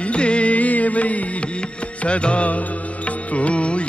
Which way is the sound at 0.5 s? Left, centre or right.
Left.